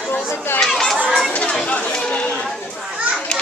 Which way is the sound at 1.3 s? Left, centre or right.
Left.